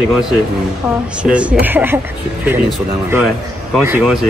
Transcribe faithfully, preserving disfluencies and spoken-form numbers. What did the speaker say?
恭喜，嗯，好，谢谢。确定出单吗？对，恭喜恭喜。